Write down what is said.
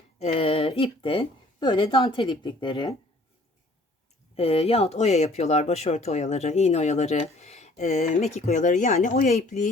İp de böyle dantel iplikleri yahut oya yapıyorlar. Başörtü oyaları, iğne oyaları, mekik oyaları, yani oya ipliği.